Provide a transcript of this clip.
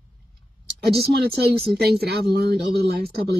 I just want to tell you some things that I've learned over the last couple of